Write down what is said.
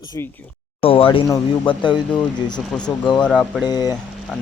સુઈ ગયો. તો વાડીનો વ્યૂ બતાવી દઉં. જોઈ શકો છો ગવાર આપણે.